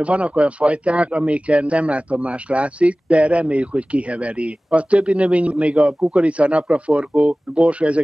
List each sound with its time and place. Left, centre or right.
0.0 s speech: right